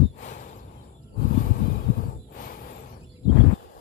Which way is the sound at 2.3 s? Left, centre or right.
Left.